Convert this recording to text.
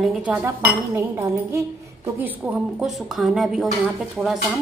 ज़्यादा पानी नहीं डालेंगे क्योंकि इसको हमको सुखाना भी, और यहाँ पे थोड़ा सा हम।